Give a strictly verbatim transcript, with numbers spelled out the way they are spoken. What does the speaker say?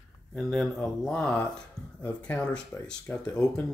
And then a lot of counter space. Got the open